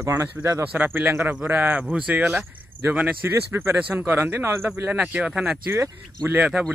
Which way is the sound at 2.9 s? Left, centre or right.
Centre.